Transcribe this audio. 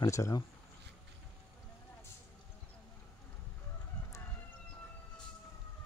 കാണിച്ചു തരാം.